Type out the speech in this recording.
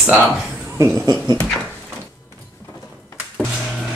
Stop.